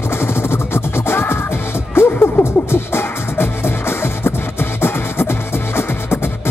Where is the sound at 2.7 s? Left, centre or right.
Left.